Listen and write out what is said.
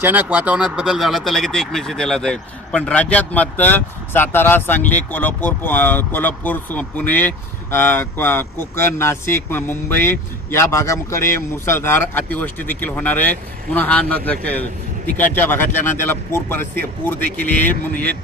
अचानक वातावरणात बदल झाला तर लगेच एक मेसेज दिला जाईल. पण राज्यात मात्र सातारा, सांगली, कोल्हापूर, पुणे, कोकण, नाशिक, मुंबई या भागाकडे मुसळधार अतिवृष्टी देखील होणार आहे. म्हणून हा अंदाज लक्षात, तिकडच्या भागातल्या नद्याला पूर परिस्थिती, पूर देखील येईल. म्हणून हे.